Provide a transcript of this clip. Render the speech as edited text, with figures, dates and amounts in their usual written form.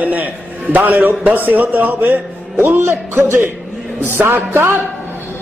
না। দানের অভ্যাসী হতে হবে। উল্লেখ্য যে যাকাত